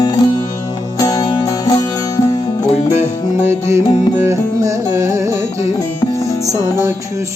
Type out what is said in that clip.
Oy Mehmet'im, Mehmet'im, sana küs.